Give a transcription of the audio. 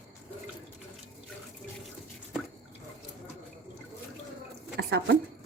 असं आपण.